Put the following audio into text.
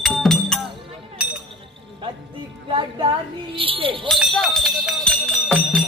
கத்தி கடாரி.